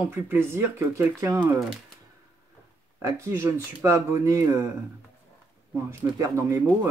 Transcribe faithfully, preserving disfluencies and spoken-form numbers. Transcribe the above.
Plus plaisir que quelqu'un euh, à qui je ne suis pas abonné, euh, bon, je me perds dans mes mots.